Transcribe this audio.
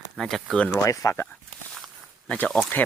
น่าจะเกิน100ฝักอะ น่าจะออกแทบ